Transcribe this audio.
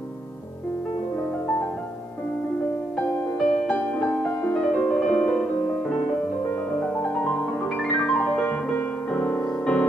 (no speech)